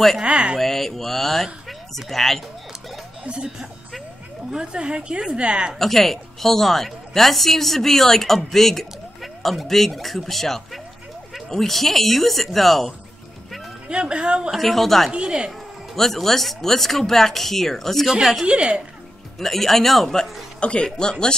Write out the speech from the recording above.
Wait, what? Is it bad? Is it a... What the heck is that? Okay, hold on. That seems to be like a big Koopa shell. We can't use it though. Yeah, but how? Okay, hold on. Eat it. Let's go back here. Let's go back. You can't eat it. No, I know, but okay. Let's.